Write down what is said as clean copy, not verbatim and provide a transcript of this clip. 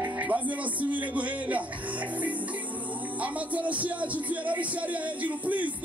Baze basubire guhenda. Amatoroshi yacu tuyarabisha hariya hejuru, please.